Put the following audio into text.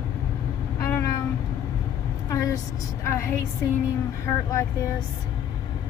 I don't know. I hate seeing him hurt like this.